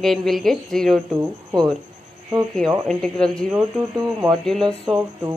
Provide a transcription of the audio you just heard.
Again we'll get 0 to 4. Okay, integral 0 to 2 modulus of 2.